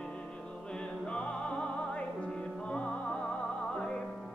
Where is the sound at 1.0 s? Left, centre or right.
Centre.